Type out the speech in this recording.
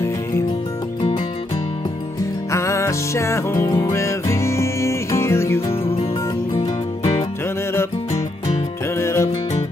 I shall reveal you. Turn it up, turn it up.